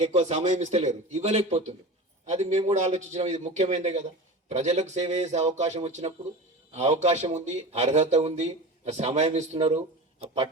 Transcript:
ఎక్కువ సమయం ఇస్తలేరు, ఇవ్వలేకపోతున్నారు. అది మేము కూడా ఆలోచించినాం, ఇది ముఖ్యమైనదే కదా. ప్రజలకు సేవ చేసే అవకాశం వచ్చినప్పుడు ఆ అవకాశం ఉంది, అర్హత ఉంది, ఆ సమయం ఇస్తున్నారు. ఆ.